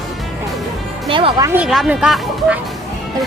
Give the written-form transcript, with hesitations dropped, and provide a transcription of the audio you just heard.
แต่แม่บอกว่าให้อีกรอบหนึ่งก็ไป